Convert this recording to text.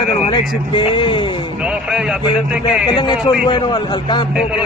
Alexis, ¿qué le han hecho bueno al campo?